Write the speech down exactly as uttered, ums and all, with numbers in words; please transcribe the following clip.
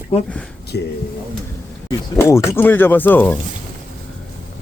꽃게. 오, 쭈꾸미를 잡았어.